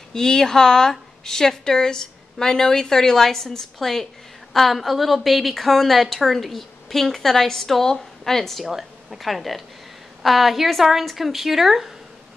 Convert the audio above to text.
Yeehaw, shifters, my No E30 license plate, a little baby cone that turned pink that I stole. I didn't steal it. I kind of did. Here's Aaron's computer.